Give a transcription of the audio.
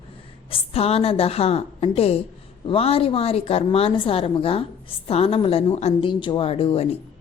స్థానదహ అంటే వారి వారి కర్మానుసారముగా స్థానములను అందించువాడు అని.